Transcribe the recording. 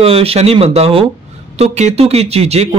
शनि मंदा हो तो केतु की चीजें।